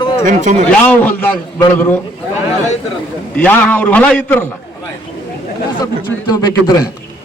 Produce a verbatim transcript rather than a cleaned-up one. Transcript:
ಯಾವ ಹೊಲದಾಗ ಬೆಳೆದ್ರು, ಯಾವ ಅವ್ರ ಹೊಲ ಇದ್ರಲ್ಲ, ಬಿಚ್ಚಿಡ್ತೇವೆ ಬೇಕಿದ್ರೆ.